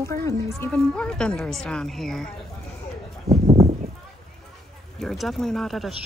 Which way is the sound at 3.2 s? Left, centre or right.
Right.